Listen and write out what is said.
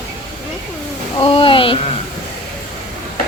โอ้ย